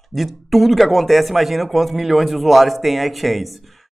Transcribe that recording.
De tudo que acontece, imagina quantos milhões de usuários tem a exchange.